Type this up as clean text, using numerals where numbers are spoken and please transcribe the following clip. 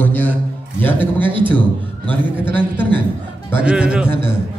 Yang dengan itu mengadakan keterangan-keterangan bagi tanda-tanda.